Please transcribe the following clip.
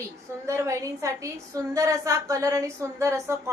सुंदर बहिणींसाठी सुंदर असा कलर आणि सुंदर असं.